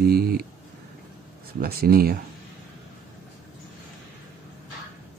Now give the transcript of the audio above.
Di sebelah sini ya.